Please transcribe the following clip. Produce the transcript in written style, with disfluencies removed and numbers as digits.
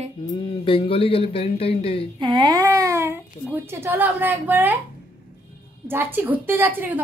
Bengali গেলে Valentine day. হ্যাঁ ঘুরছে, চলো আমরা একবারে যাচ্ছি, ঘুরতে যাচ্ছি না কিন্তু।